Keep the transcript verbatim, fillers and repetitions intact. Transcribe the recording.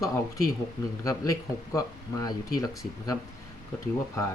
ก็ออกที่ หก หนึ่งนะครับ เลข หก ก็มาอยู่ที่หลักสิบนะครับ ก็ถือว่าผ่าน